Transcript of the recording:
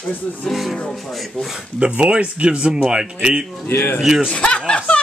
Where's the 16-year-old part? The voice gives him like 8 years plus.